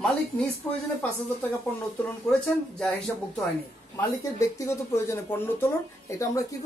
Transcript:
মালিক নিজ প্রয়োজনে 5,000 টাকা পণ্য উত্তোলন করেছেন, যা হিসাবভুক্ত হয়নি। মালিকের ব্যক্তিগত প্রয়োজনে পণ্য উত্তোলন, এটা আমরা কি?